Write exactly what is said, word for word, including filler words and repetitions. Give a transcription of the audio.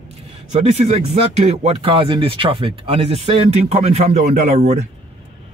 So this is exactly what causing this traffic, and it's the same thing coming from down Dollar Road.